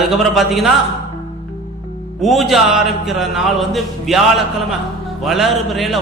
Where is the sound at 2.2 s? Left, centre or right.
Centre.